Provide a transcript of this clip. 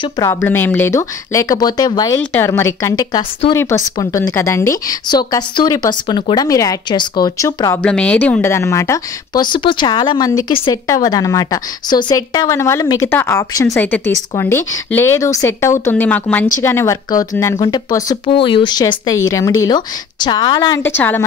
Problem ఏం లేదు. లేకపోతే వైల్డ్ టర్మరిక్ అంటే కస్తూరి పసుపు ఉంటుంది కదండి, సో కస్తూరి పసుపును కూడా మీరు యాడ్ చేసుకోవచ్చు, ప్రాబ్లం ఏది ఉండదన్నమాట. పసుపు చాలా మందికి సెట్ అవ్వదన్నమాట. సో సెట్ అవ్వని వాళ్ళు మిగతా ఆప్షన్స్ అయితే తీసుకోండి. లేదు సెట్ అవుతుంది మాకు మంచిగానే వర్క్ అవుతుంది అనుకుంటే పసుపు యూస్ చేస్తే ఈ రెమెడీలో చాలా అంటే చాలా.